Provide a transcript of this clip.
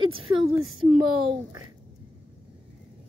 It's filled with smoke.